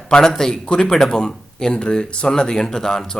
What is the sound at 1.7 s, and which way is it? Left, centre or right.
Speech, left.